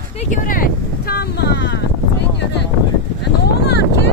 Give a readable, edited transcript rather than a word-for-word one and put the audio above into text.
De görək. Tamam. De görək. Nə olar ki?